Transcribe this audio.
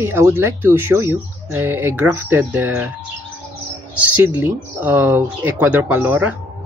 I would like to show you a grafted seedling of Ecuador Palora.